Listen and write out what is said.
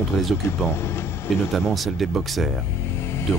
Contre les occupants, et notamment celle des Boxers, de